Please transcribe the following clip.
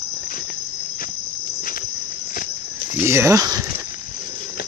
Yeah.